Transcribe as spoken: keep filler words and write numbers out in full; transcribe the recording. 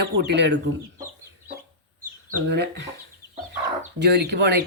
കൂട്ടിലെടുക്കും. അങ്ങനെ ജോലിക്ക് പോണേ.